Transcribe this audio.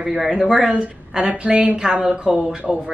You are in the world, and a plain camel coat over.